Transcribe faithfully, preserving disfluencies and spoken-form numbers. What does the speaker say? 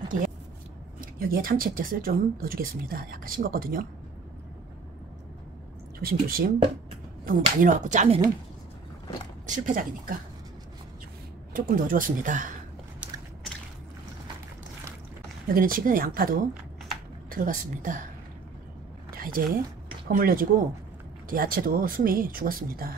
여기에, 여기에 참치 액젓을 좀 넣어주겠습니다. 약간 싱겁거든요. 조심조심. 너무 많이 넣어갖고 짜면은 실패작이니까 조금 넣어주었습니다. 여기는 지금 양파도 들어갔습니다. 자, 이제 버물려지고 이제 야채도 숨이 죽었습니다.